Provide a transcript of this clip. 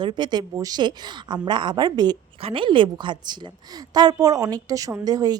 পেতে বসে আমরা আবার এখানে লেবু খাচ্ছিলাম। তারপর অনেকটা সন্ধে হয়ে।